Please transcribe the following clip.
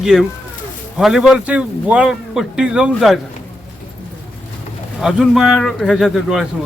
Game व्हॉलीबॉलची ball पट्टी जाऊन जायचा. अजून माझ्या ह्याच्यात आहे डोळ्यासमोर.